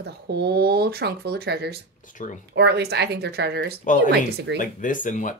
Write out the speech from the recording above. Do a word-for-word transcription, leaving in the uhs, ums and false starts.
With a whole trunk full of treasures. It's true. Or at least I think they're treasures. You might Well, I mean, disagree. Like this and what